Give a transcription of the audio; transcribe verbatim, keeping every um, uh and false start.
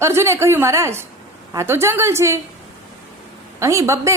અર્જુને કહ્યું, મહારાજ, આ તો જંગલ છે. અહીં બબ્બે.